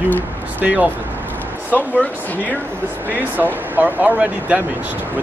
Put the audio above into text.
You stay off it. Some works here in this place are already damaged.